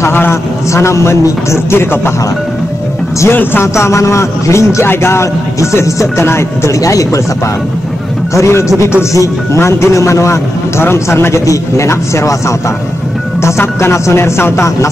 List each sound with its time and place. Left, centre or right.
0.0 s a sound: left
0.7 s a man's voice: left
3.3 s a man's voice: left
8.4 s a man's voice: left